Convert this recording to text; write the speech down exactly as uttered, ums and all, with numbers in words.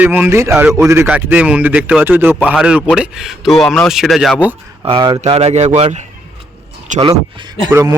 মন্দির আর ওদের গায়ত্রী দেবী মন্দির দেখতে পাচ্ছ তো পাহাড়ের উপরে। তো আমরাও সেটা যাব। আর তার আগে একবার চলো পুরো।